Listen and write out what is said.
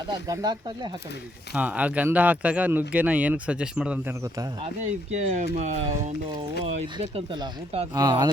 ಅದ ಗಂಧ ಹಾಕ್ದಾಗ್ಲೇ ಹಾಕೊಂಡಿದ್ದು. ಹಾಂ, ಆ ಗಂಧ ಹಾಕಿದಾಗ ನುಗ್ಗೆನ ಏನಕ್ಕೆ ಸಜೆಸ್ಟ್ ಮಾಡೋದು ಅಂತ ಏನು ಗೊತ್ತಾ? ಅದೇ ಇದಕ್ಕೆ ಒಂದು ಇದ್ ಬೇಕಂತಲ್ಲ ಊಟ. ಹಾಂ.